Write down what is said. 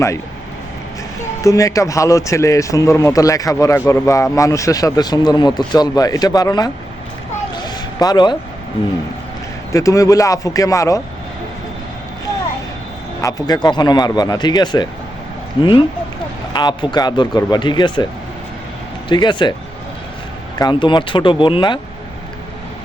নাই। তুমি একটা ভালো ছেলে, সুন্দর মতো লেখাপড়া করবা, মানুষের সাথে সুন্দর মতো চলবা, এটা পারো না? পারো? তো তুমি বলে আপুকে মারো, আপুকে কখনো মারবা না, ঠিক আছে? আপুকে আদর করবা, ঠিক আছে? ঠিক আছে, কারণ তোমার ছোট বোন না।